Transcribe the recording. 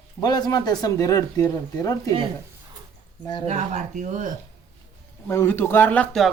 बळच म्हणते समजे रडते रडते रडते का? नाही रडत. घाबरते हो. मग तू गार लागतोय.